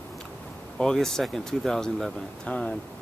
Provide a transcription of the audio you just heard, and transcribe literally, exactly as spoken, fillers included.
August second, two thousand eleven. Time.